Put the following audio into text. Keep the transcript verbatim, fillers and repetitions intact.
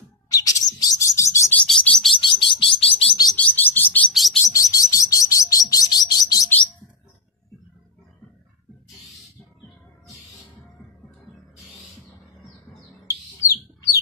(no speech)